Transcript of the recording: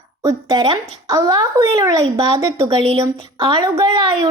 ഉത്തരം: അള്ളാഹുവിലുള്ള ഇബാദത്തുകളിലും ആളുകളായുള്ള.